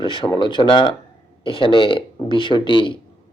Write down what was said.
সমালোচনা। এখানে বিষয়টি।